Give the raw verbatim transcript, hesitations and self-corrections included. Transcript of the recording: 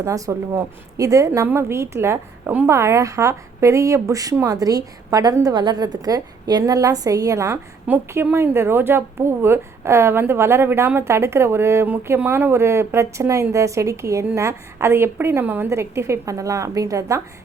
தான் சொல்லுவோம். இது நம்ம வீட்டில் ரொம்ப அழகாக பெரிய புஷ் மாதிரி படர்ந்து வளர்கிறதுக்கு என்னெல்லாம் செய்யலாம், முக்கியமாக இந்த ரோஜா பூவு வந்து வளர விடாமல் தடுக்கிற ஒரு முக்கியமான ஒரு பிரச்சனை இந்த செடிக்கு என்ன, அதை எப்படி நம்ம வந்து ரெக்டிஃபை பண்ணலாம் அப்படின்றது தான்.